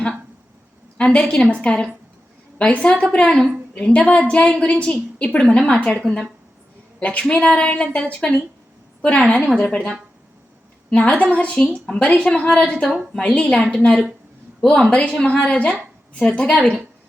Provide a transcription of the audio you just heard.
అందరికీ నమస్కారం. వైశాఖ పురాణం రెండవ అధ్యాయం గురించి ఇప్పుడు మనం మాట్లాడుకుందాం. లక్ష్మీనారాయణలను తలుచుకొని పురాణాన్ని మొదలు పెడదాం. నారద మహర్షి అంబరీష మహారాజుతో మళ్ళీ ఇలా అంటున్నారు. ఓ అంబరీష మహారాజా, శ్రద్ధగా విను.